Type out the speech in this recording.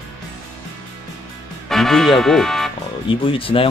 EV하고 EV 진화형.